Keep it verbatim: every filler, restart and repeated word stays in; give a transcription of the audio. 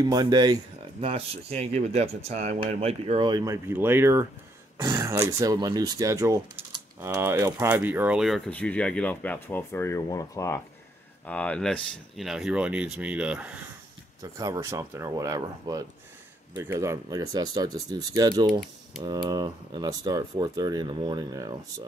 Monday. Not sure, can't give a definite time when. It might be early, it might be later. Like I said, with my new schedule, uh, it'll probably be earlier because usually I get off about twelve thirty or one o'clock. Uh, unless, you know, he really needs me to, to cover something or whatever. But because I'm, like I said, I start this new schedule, uh, and I start four thirty in the morning now. So.